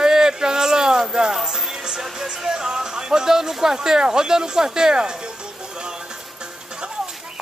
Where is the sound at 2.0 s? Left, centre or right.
Centre.